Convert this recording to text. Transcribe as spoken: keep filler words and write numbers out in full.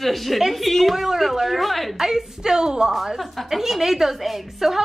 And spoiler alert, I still lost. And he made those eggs, so how